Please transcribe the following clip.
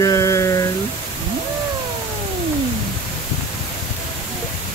Girl.